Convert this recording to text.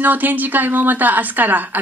の展示会もまた明日から。